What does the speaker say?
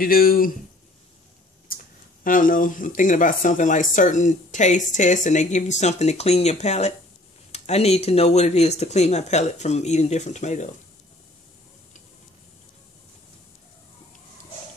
Do, I don't know, I'm thinking about something like certain taste tests and they give you something to clean your palate. I need to know what it is to clean my palate from eating different tomatoes.